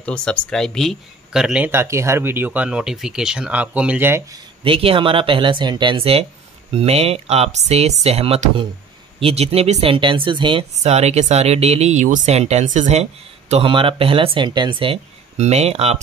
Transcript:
तो सब्सक्राइब भी कर लें ताकि हर वीडियो का नोटिफिकेशन आपको मिल जाए। देखिए, हमारा पहला सेंटेंस है, मैं आपसे सहमत हूँ। ये जितने भी सेंटेंसेस हैं सारे के सारे daily use sentences हैं। तो हमारा पहला सेंटेंस है, मैं आप।